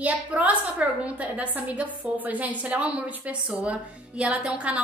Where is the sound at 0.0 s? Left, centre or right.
Centre.